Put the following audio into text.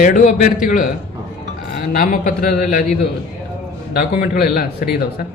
ಎರಡೂ ಅಭ್ಯರ್ಥಿಗಳು ನಾಮಪತ್ರದಲ್ಲಿ ಅದು ಇದು ಡಾಕ್ಯುಮೆಂಟ್ಗಳೆಲ್ಲ ಸರಿ ಇದಾವೆ ಸರ್?